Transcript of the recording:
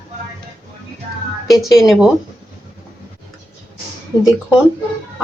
পেঁচিয়ে নেব। দেখুন।